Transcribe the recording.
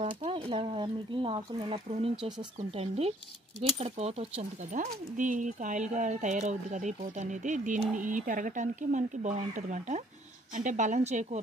తర్వాత ఇలా మిగిలిన ఆకులను ఇలా ప్రూనింగ్ చేసేసుకుంటే అండి, ఇదిగో ఇక్కడ పూత వచ్చింది కదా, ఇది కాయలుగా తయారవుద్ది కదా ఈ పూత అనేది. దీన్ని ఈ పెరగటానికి మనకి బాగుంటుంది అన్నమాట. అంటే బలం చేకూరు.